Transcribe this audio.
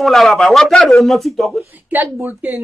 La papa, w ap gade w nan TikTok wi. Kèk boul.